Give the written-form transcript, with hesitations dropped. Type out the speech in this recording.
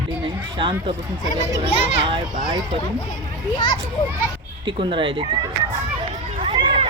नाही, शांत बसून सगळ्या पोरांना हाय बाय करून टिकून राहिले तिकडे.